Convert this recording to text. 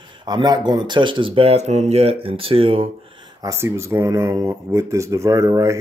I'm not going to touch this bathroom yet until I see what's going on with this diverter right